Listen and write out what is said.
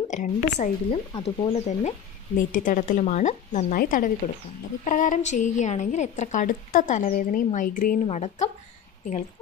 രണ്ട് സൈഡിലും അതുപോലെ തന്നെ നെറ്റിത്തടത്തിലുമാണ് നന്നായി തടവി കൊടുക്കാനുള്ളത്. ഇപ്രകാരം ചെയ്യുകയാണെങ്കിൽ എത്ര കടുത്ത തലവേദനയും മൈഗ്രെയിനും അടക്കം നിങ്ങൾക്ക്.